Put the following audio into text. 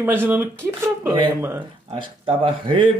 Imaginando que problema. É, acho que tava.